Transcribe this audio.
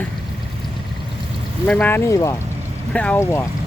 ไม่มานี่บ่ ไม่เอาบ่